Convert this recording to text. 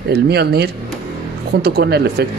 El Mjolnir junto con el efecto.